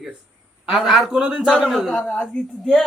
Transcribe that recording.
আর কোনোদিন যাবে না। আজকে দে।